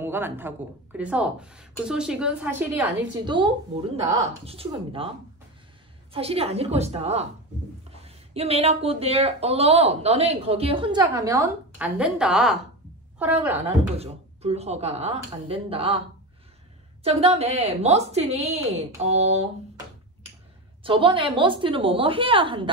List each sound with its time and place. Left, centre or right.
0.0 s a woman's voice: centre
6.1 s a woman's voice: centre
13.7 s speech: right
17.0 s speech: right
20.8 s a woman's voice: centre